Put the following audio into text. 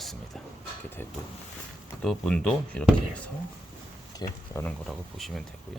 있습니다. 이렇게 되고 또 문도 이렇게 해서 이렇게 여는 거라고 보시면 되고요.